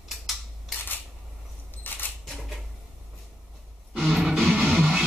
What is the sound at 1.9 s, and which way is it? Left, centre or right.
Camera, left.